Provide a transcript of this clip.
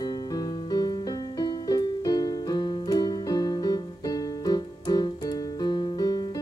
(no speech)